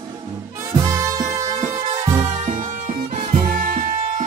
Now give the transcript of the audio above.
(no speech)